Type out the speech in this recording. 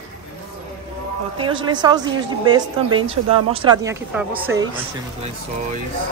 Ó, tem os lençolzinhos de berço também, deixa eu dar uma mostradinha aqui pra vocês. Nós temos lençóis.